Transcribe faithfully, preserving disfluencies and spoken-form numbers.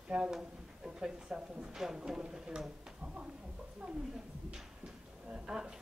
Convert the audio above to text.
Apparel and Cletus Sutton's down the corner apparel. Oh, okay. What's mum and dad's Uh, Art.